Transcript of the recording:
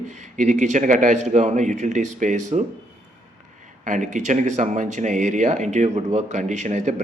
ఇది కిచెన్కి అటాచ్డ్గా ఉన్న utility space and కిచెన్కి సంబంధించిన area. Interior wood work condition అయితే.